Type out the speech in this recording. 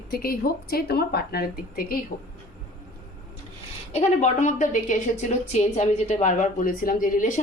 থেকেই হোক, চাই তোমার পার্টনারের দিক থেকেই হোক। এখানে bottom of the ডেকে এসেছিল চেঞ্জ। আমি যেটা বারবার বলেছিলাম যে রিলেশন।